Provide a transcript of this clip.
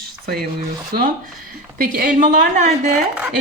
Sayılıyorsun. Peki elmalar nerede?